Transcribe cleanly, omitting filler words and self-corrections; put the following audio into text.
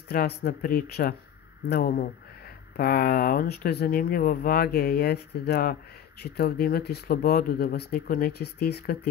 Strasna priča na umu. Pa ono što je zanimljivo, vage, jeste da ćete ovdje imati slobodu, da vas niko neće stiskati.